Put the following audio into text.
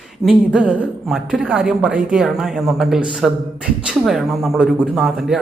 ഇനി ഇത് മറ്റൊരു കാര്യം പറയുകയാണ് എന്നുണ്ടെങ്കിൽ ശ്രദ്ധിച്ചു വേണം നമ്മളൊരു ഗുരുനാഥന്റെ.